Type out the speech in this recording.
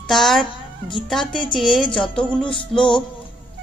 তার গীতাতে যে যতগুলো শ্লোক।